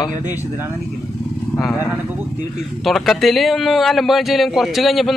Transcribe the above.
ദേഷ്യത്തിലാണ് നിൽക്കുന്നത്. തുടക്കത്തിൽ ഒന്ന് അലമ്പ് കാണിച്ചാലും കുറച്ച് കഴിഞ്ഞപ്പോ.